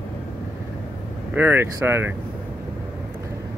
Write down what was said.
Very exciting.